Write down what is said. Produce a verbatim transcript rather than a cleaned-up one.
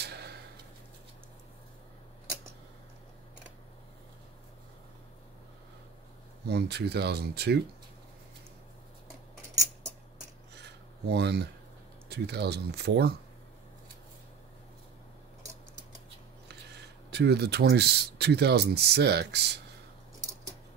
One two thousand two. One two thousand four. Two of the twenty, two thousand six.